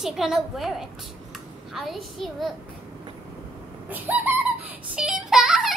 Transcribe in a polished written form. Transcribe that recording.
She gonna wear it. How does she look? She.